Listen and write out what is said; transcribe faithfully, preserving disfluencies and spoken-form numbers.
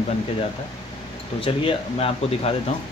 बन के जाता है। तो चलिए मैं आपको दिखा देता हूँ।